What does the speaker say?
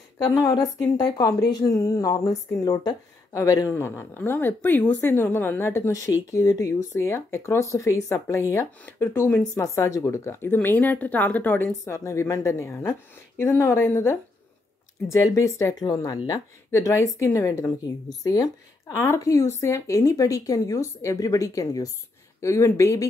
കാരണം അവരുടെ skin type കോമ്പിനേഷനിൽ നിന്ന് നോർമൽ സ്കിന്നിലോട്ട് വരുന്നതാണ്. നമ്മൾ എപ്പോൾ യൂസ് ചെയ്യുന്ന മുമ്പ് നന്നായിട്ടൊന്ന് ഷേക്ക് ചെയ്തിട്ട് യൂസ് ചെയ്യുക. Across the face apply ചെയ്യുക. ഒരു 2 മിനിറ്റ്സ് മസാജ് കൊടുക്കുക. ഇത് മെയിനായിട്ട് ടാർഗറ്റ് ഓഡിയൻസ് എന്ന് പറഞ്ഞാൽ വിമൻ തന്നെയാണ്. ഇതെന്ന് പറയുന്നത് ജെൽ ബേസ്ഡ് ആയിട്ടുള്ള ഒന്നല്ല. ഇത് ഡ്രൈ സ്കിന്നിന് വേണ്ടി നമുക്ക് യൂസ് ചെയ്യാം. ആർക്ക് യൂസ് ചെയ്യാം? Anybody can use, everybody can use, even baby.